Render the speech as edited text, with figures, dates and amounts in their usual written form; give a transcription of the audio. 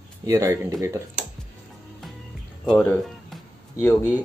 ये right indicator, और ये होगी।